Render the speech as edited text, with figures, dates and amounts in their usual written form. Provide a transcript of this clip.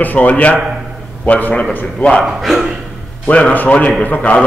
Soglia quali sono le percentuali. Quella è una soglia in questo caso.